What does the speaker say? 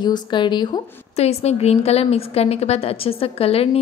Use कर रही हूँ। तो इसमें green colour mix करने के बाद अच्छा सा कलर नहीं।